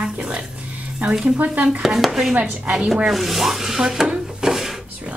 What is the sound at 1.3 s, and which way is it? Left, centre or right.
Speech, right.